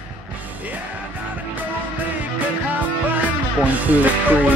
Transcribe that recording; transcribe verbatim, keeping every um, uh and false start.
Going through the tree.